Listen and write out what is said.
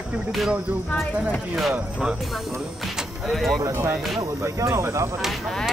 Activity दे रहा हूँ जो बोलता है ना कि और अच्छा है ना, वो।